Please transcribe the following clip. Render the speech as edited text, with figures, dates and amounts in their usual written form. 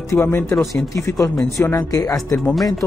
Efectivamente, los científicos mencionan que hasta el momento